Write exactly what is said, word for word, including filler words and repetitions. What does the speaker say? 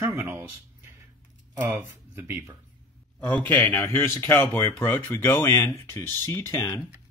Terminals of the beeper. Okay, now here's the cowboy approach. We go in to C ten.